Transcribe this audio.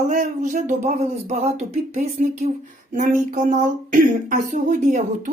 Але вже додавалось багато підписників на мій канал. А сьогодні я готую.